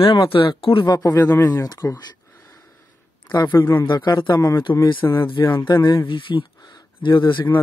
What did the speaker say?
Nie ma to jak kurwa powiadomienie od kogoś. Tak wygląda karta. Mamy tu miejsce na dwie anteny Wi-Fi, diodę.